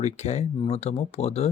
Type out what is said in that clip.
পরীক্ষায় ন্যূনতম পদ।